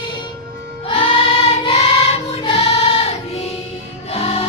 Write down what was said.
Padamu negeri.